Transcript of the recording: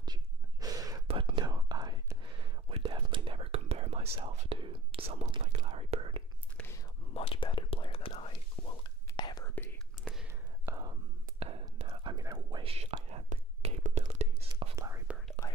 But no, I would definitely never compare myself to someone like Larry Bird. Much better player than I will ever be. I mean, I wish I had the capabilities of Larry Bird. I